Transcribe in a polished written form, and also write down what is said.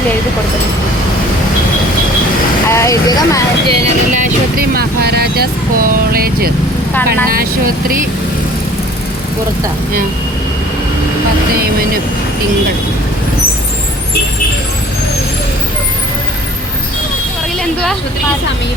എഴുതി കൊടുക്കുന്നു. എഴുതിയത്. ജനറൽ ആശുപത്രി, മഹാരാജാസ് കോളേജ്, കണ്ണാശുപത്രി. പുറത്താ. 10 തിങ്കൾ. പുറകിൽ എന്തുവാ? ആശുപത്രിക്ക്.